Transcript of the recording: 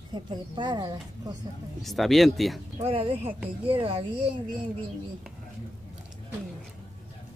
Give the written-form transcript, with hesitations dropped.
Se prepara las cosas. Está bien, tía. Ahora deja que hierva bien, bien, bien, bien. Sí.